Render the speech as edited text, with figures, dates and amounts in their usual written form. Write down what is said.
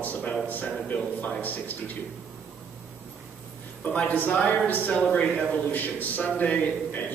About Senate Bill 562. But my desire to celebrate evolution Sunday at